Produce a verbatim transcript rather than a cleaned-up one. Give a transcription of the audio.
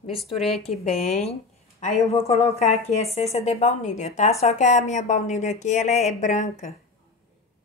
Misturei aqui bem. Aí eu vou colocar aqui a essência de baunilha, tá? Só que a minha baunilha aqui, ela é branca.